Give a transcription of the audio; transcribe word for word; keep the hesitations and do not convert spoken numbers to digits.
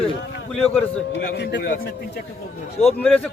গুলিও করেছে, কোপ মেরেছে।